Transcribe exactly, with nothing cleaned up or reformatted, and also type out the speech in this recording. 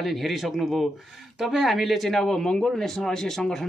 हेरिसक्नुभयो। तपाईँ हामीले चाहिँ अब मङ्गोल नेसनल सङ्गठन।